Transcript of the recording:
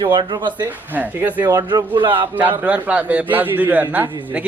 Wardrobe আছে, ঠিক আছে, ওয়ার্ডরোব গুলো আপনার 4 ড্রয়ার প্লাস 2 drawer না? এটা কি?